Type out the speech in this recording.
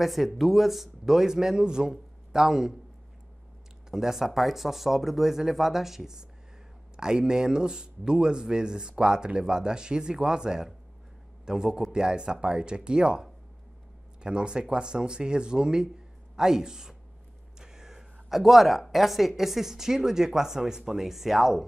Vai ser 2 menos 1, dá 1. Então, dessa parte só sobra o 2 elevado a x. Aí, menos 2 vezes 4 elevado a x igual a zero. Então, vou copiar essa parte aqui, ó, que a nossa equação se resume a isso. Agora, esse estilo de equação exponencial,